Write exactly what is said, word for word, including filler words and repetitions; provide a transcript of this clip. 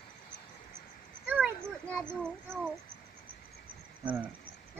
Tuh ibunya tuh. Tuh. Mana?